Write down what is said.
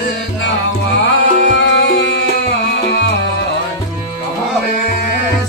Nawaz.